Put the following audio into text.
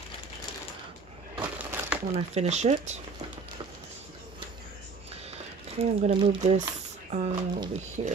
When I finish it. Okay, I'm going to move this over here.